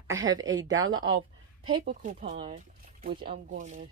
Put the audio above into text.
I have a dollar off paper coupon, which I'm going to